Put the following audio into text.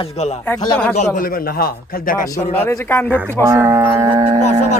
গলা। খালি আমার গল্প নেবেন না, হ্যাঁ খালি দেখেন গরুটা। মাশাআল্লাহ, আর এই যে কান ভর্তি পশম। কান ভর্তি পশম।